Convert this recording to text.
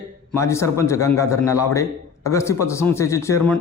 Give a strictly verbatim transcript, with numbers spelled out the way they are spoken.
माजी सरपंच गंगाधर नलावडे, अगस्ती पतसंस्थेचे चेअरमन.